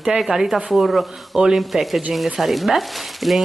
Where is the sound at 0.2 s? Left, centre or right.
Centre.